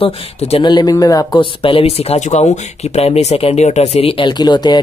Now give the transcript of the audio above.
तो general naming में मैं आपको पहले भी सिखा चुका हूं कि प्राइमरी, सेकेंडरी और टर्शियरी एल्किल होते हैं।